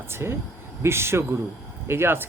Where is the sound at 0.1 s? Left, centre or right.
Right.